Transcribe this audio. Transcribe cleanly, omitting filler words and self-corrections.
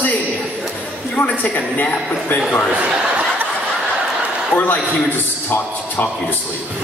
You want to take a nap with Ben Carson? Or like he would just talk you to sleep.